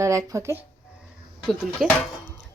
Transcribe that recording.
আর এক ফাঁকে তুলতুলকে।